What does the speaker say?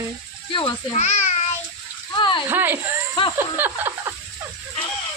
કેવો છે? હાય. હાય.